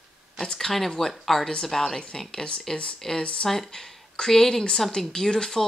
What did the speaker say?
That's kind of what art is about, I think, is creating something beautiful.